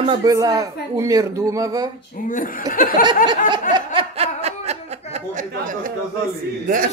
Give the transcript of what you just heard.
Мама была у Мердумова. Помню, тогда сказали.